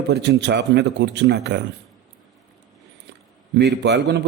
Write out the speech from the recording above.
పరిచిన చాప మీద కూర్చున్నాక మీరు పాల్గొన.